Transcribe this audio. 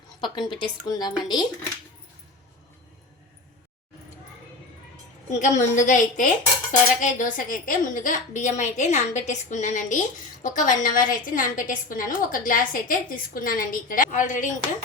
పక్కన పెట్టేసుకుందామండి. ఇంకా ముందుగా అయితే సొరకాయ దోశకైతే ముందుగా బియ్యం అయితే నానబెట్టేసుకున్నానండి. ఒక 1 అవర్ అయితే నానబెట్టేసుకున్నాను. ఒక గ్లాస్ అయితే తీసుకున్నానండి. ఇక్కడ ఆల్రెడీ ఇంకా.